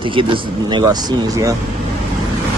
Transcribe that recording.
Aqui dos negocinhos, ó.